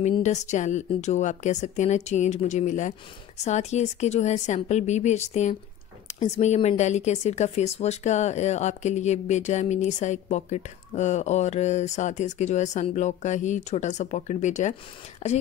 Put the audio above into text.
Tremendous channel जो आप कह सकते हैं ना चेंज मुझे मिला है। साथ ही इसके जो है सैंपल भी भेजते हैं। इसमें ये मंडेलिक एसिड का फेस वॉश का आपके लिए भेजा है मिनी सा एक पॉकेट, और साथ ही इसके जो है सन ब्लॉक का ही छोटा सा पॉकेट भेजा है। अच्छा।